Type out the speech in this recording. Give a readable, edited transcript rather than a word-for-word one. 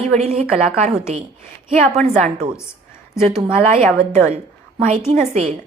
वडील हे कलाकार होते हे आपण जाणतोच. जर तुम्हाला याबद्दल माहिती नसेल.